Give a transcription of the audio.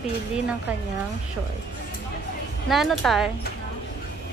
Pili ng kanyang shorts. Nano, Tar?